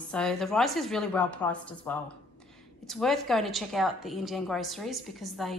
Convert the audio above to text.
So the rice is really well priced as well. It's worth going to check out the Indian groceries because they